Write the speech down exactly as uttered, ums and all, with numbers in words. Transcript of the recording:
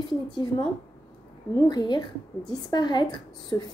Définitivement mourir, disparaître, se